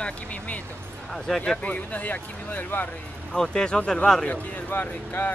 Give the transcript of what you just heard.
Aquí mismito. O sea que uno es de aquí mismo del barrio. Ah, ustedes son del barrio. De aquí del barrio.